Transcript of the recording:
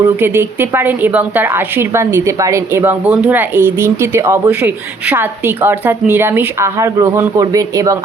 গুরুকে দেখতে পারেন এবং তার আশীর্বাদ নিতে পারেন। এবং বন্ধুরা, এই দিনটিতে অবশ্যই সাত্ত্বিক অর্থাৎ নিরামিষ আহার গ্রহণ করবেন এবং।